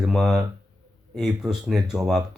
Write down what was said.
মা এই প্রশ্নের জবাব।